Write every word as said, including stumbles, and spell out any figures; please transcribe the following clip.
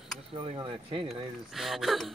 It's really gonna change it. Just now we can.